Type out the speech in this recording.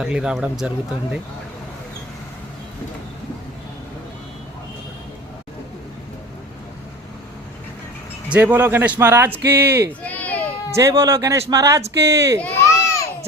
తరలి రావడం జరుగుతుంది. జై బోలో గణేష్ మహారాజ్ కి జై, బోలో గణేష్ మహారాజ్ కి.